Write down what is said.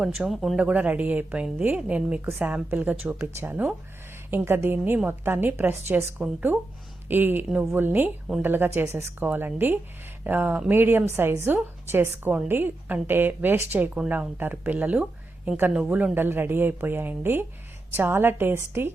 కొంచెం ఉండ కూడా రెడీ అయిపోయింది. నేను మీకు శాంపిల్గా చూపించాను. ఇంకా దీన్ని మొత్తాన్ని ప్రెస్ చేసుకుంటూ ఈ నువ్వుల్ని ఉండలుగా చేసేసుకోవాలండి. మీడియం సైజు చేసుకోండి, అంటే వేస్ట్ చేయకుండా ఉంటారు పిల్లలు. ఇంకా నువ్వులు ఉండలు రెడీ అయిపోయాయండి. చాలా టేస్టీ.